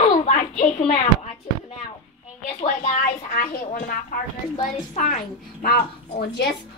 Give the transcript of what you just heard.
I take him out. I took him out. And guess what, guys? I hit one of my partners, but it's fine. On just